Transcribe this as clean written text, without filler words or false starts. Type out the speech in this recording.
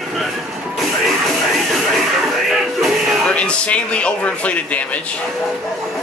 For insanely overinflated damage.